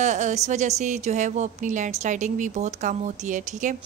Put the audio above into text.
इस वजह से जो है वो अपनी लैंडस्लाइडिंग भी बहुत कम होती है, ठीक है।